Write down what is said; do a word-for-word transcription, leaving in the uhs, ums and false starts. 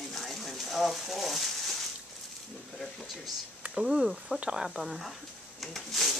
Island. Oh, cool. We put our pictures. Ooh, photo album. Ah, thank you, baby.